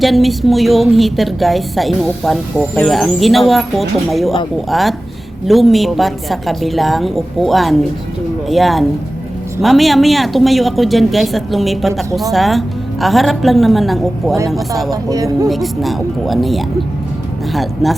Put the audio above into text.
Diyan mismo yung heater, guys, sa inuupuan ko. Kaya ang ginawa ko, tumayo ako at lumipat sa kabilang upuan. Ayan. Mamaya-maya, tumayo ako dyan, guys, at lumipat ako sa harap lang naman ng upuan ng asawa ko, yung next na upuan na yan.